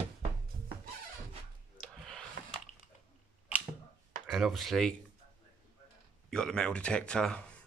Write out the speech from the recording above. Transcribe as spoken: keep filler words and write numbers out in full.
And obviously, you got the metal detector.